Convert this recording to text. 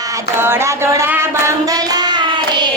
ધોળા ધોળા બંગલા રે.